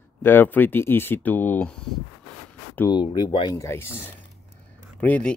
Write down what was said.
They're pretty easy to rewind, guys. Pretty